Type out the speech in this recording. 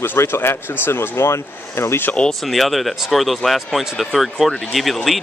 Was Rachel Atkinson was one and Alicia Olson the other that scored those last points of the third quarter to give you the lead.